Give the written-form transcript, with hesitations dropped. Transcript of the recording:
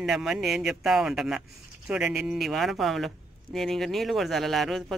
అమ్మని నేను చెప్తా ఉంటున్నా. చూడండి ఎన్ని వానపాములు. నేను ఇంక నీళ్ళు కూడా చల్లాలి. ఆ రోజు.